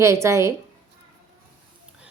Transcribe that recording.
घ्यायचा आहे.